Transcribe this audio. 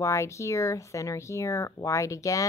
Wide here, thinner here, wide again.